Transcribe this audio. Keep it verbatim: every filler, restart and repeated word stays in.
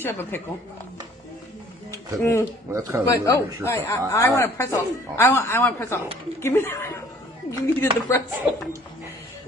Should have a pickle. Pickle. Mm. Well, that's kind of a weird But oh, mixture. I, I, I want a pretzel. I want I want a pretzel. Give me you needed the pretzel.